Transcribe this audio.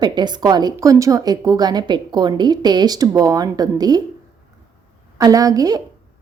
పెట్టేసుకోవాలి. కొంచెం ఎక్కువగానే పెట్టుకోండి, టేస్ట్ బాగుంటుంది. అలాగే.